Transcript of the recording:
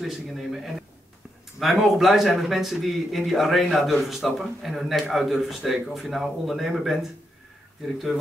Beslissingen nemen. En wij mogen blij zijn met mensen die in die arena durven stappen en hun nek uit durven steken. Of je nou ondernemer bent, directeur.